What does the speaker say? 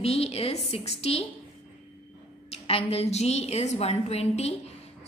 B is 60, angle G is 120.